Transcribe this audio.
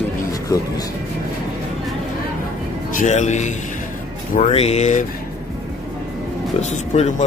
These cookies. Jelly, bread. This is pretty much.